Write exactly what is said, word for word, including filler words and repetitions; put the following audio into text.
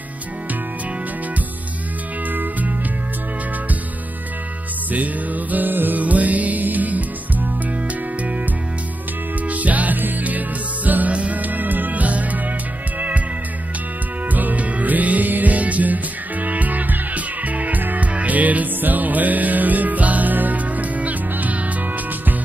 Silver wings shining in the sunlight, roaring engine headed somewhere in flight.